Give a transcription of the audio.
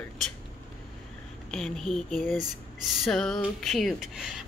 And he is so cute.